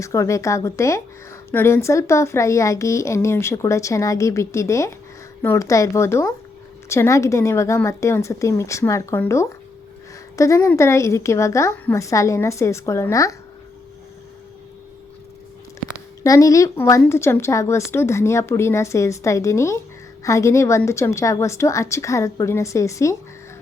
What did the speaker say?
ಸೇರಿಸ್ಕೊಳ್ಬೇಕಾಗುತ್ತೆ. ನೋಡಿ, ಒಂದು ಸ್ವಲ್ಪ ಫ್ರೈ ಆಗಿ ಎಣ್ಣೆ ಅಂಶ ಕೂಡ ಚೆನ್ನಾಗಿ ಬಿಟ್ಟಿದೆ, ನೋಡ್ತಾ ಇರ್ಬೋದು. ಚೆನ್ನಾಗಿದೆ. ಇವಾಗ ಮತ್ತೆ ಒಂದು ಸತಿ ಮಿಕ್ಸ್ ಮಾಡಿಕೊಂಡು ತದನಂತರ ಇದಕ್ಕೆ ಇವಾಗ ಮಸಾಲೆನ ಸೇರಿಸ್ಕೊಳ್ಳೋಣ. ನಾನಿಲ್ಲಿ 1 ಚಮಚ ಆಗುವಷ್ಟು ಧನಿಯಾ ಪುಡಿನ ಸೇರಿಸ್ತಾ ಇದ್ದೀನಿ. ಹಾಗೆಯೇ 1 ಚಮಚ ಆಗುವಷ್ಟು ಅಚ್ಚ ಖಾರದ ಪುಡಿನ ಸೇರಿಸಿ.